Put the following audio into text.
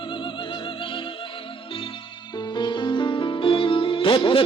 Tot.